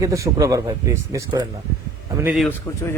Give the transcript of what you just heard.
কিন্তু শুক্রবার ভাই, প্লিজ মিস করেন না। আমি নিজে ইউজ করছি। ওই যে।